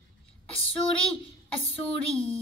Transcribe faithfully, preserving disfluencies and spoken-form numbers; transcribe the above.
السوري السوري.